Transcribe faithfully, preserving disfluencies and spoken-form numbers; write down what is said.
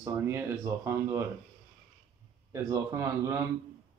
رسانی اضافه هم داره. اضافه منظورم.